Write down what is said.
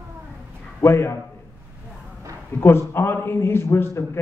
Way out there. Because God in His wisdom.